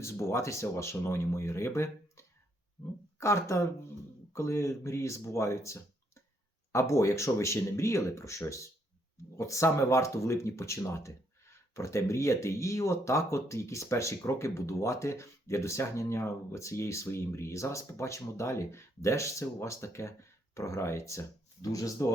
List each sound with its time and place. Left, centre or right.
0.0 s speech: left